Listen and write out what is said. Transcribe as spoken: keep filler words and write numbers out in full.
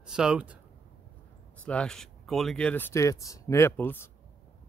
South slash Golden Gate Estates, Naples.